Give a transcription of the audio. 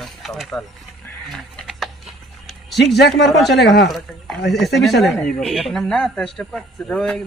ठीक, जैक मार को चलेगा। हाँ, ऐसे भी चलेगा। ना तो स्टेप।